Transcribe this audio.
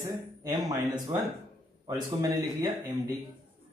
M -1 और इसको मैंने लिख लिया MD।